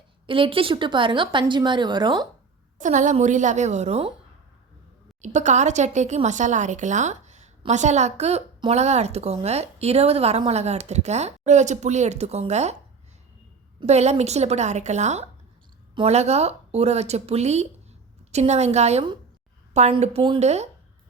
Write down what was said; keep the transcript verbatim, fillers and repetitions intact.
இதில் இட்லி சுட்டு பாருங்கள், பஞ்சு மாதிரி வரும். நல்லா முரியலாகவே வரும். இப்போ கார சட்னிக்கு மசாலா அரைக்கலாம். மசாலாவுக்கு மிளகா எடுத்துக்கோங்க. இருபது வர மிளகா எடுத்துருக்கேன். ஊற வச்ச புளி எடுத்துக்கோங்க. இப்போ எல்லாம் மிக்சியில் போட்டு அரைக்கலாம். மிளகா, ஊற வச்ச புளி, சின்ன வெங்காயம், பன்னெண்டு பூண்டு.